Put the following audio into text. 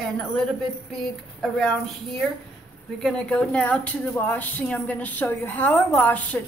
And a little bit big around here. We're gonna go now to the washing. I'm gonna show you how I wash it.